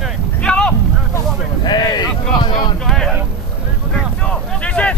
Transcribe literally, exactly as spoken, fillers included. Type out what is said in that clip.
Ei!